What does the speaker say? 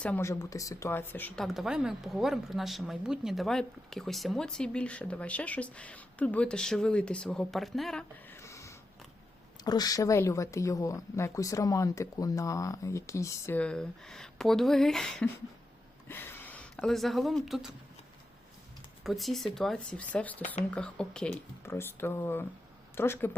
Це може бути ситуація, що так, давай ми поговоримо про наше майбутнє, давай якихось емоцій більше, давай ще щось. Тут будете шевелити свого партнера, розшевелювати його на якусь романтику, на якісь подвиги. Але загалом тут по цій ситуації все в стосунках окей. Просто трошки.